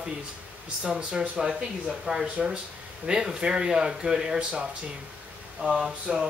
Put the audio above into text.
He's still in the service, but I think he's a prior service. And they have a very good airsoft team. So.